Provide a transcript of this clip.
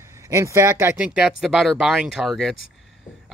In fact, I think that's the better buying targets.